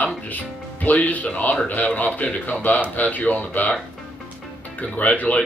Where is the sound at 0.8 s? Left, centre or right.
Left.